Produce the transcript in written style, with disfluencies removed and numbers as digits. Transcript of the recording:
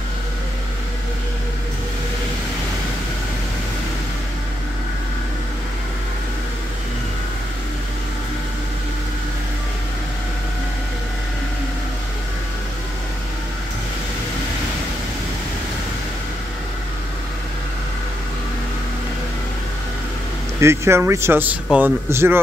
You can reach us on